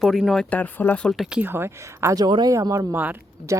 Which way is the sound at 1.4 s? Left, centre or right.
Right.